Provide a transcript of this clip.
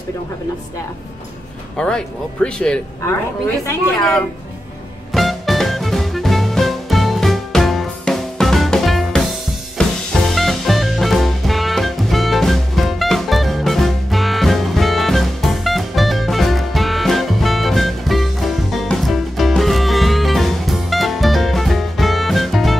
We don't have enough staff. All right. Well, appreciate it. All right. Thank you.